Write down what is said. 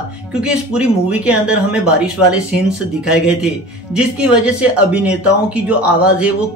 क्योंकि इस पूरी मूवी के अंदर हमें बारिश वाले सीन्स दिखाए गए थे, जिसकी वजह से अभिनेताओं की जो आवाज है वो